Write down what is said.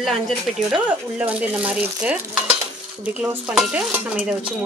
உள்ள அஞ்சல் பெட்டியோட உள்ளே வந்து இந்த மாதிரி இருக்குது. இப்படி க்ளோஸ் பண்ணிவிட்டு நம்ம இதை வச்சு.